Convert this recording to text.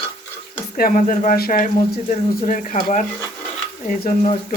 আজকে আমাদের বাসায় মসজিদের হুজুরের খাবার, এই জন্য একটু।